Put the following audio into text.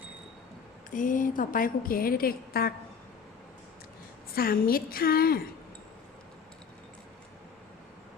เอ๊ะต่อไปครูเก๋ให้เด็กๆตัก 3 เม็ดค่ะ